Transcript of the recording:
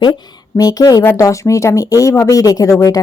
মেখে এবার 10 মিনিট আমি এইভাবেই রেখে দেবো। এটা।